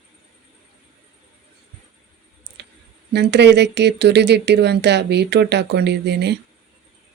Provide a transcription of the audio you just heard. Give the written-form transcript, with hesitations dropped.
ನಂತರ ಇದಕ್ಕೆ ತುರಿದಿಟ್ಟಿರುವಂಥ ಬೀಟ್ರೋಟ್ ಹಾಕ್ಕೊಂಡಿದ್ದೇನೆ.